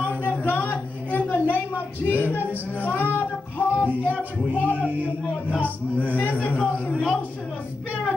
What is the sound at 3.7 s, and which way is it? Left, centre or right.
Music, left.